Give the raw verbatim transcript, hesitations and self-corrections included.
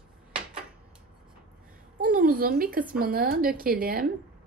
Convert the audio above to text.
Unumuzun bir kısmını dökelim.